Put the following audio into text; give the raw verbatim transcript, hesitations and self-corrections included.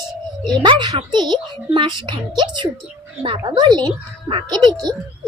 এবার হাতে মাসখানেকের ছুটি। বাবা বললেন মাকে ডেকে।